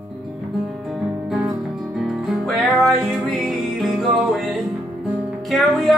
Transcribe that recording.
Where are you really going? Can we